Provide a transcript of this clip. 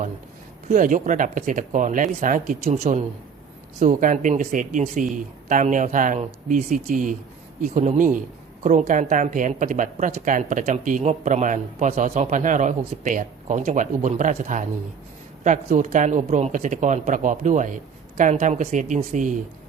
เพื่อยกระดับเกษตรกรและวิสาหกิจชุมชน สู่การเป็นเกษตรอินทรีย์ตามแนวทาง BCG Economy โครงการตามแผนปฏิบัติราชการประจำปีงบประมาณ พศ 2568 ของจังหวัดอุบลราชธานี หลักสูตรการอบรมเกษตรกรประกอบด้วย การทำเกษตรอินทรีย์